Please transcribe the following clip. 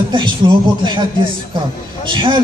يطيحش في الهبوط الحاد ديال السكر. شحال؟